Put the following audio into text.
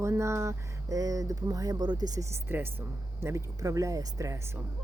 Вона допомагає боротися зі стресом, навіть управляє стресом.